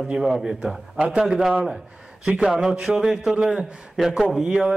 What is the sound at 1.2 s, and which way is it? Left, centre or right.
A man's voice, centre.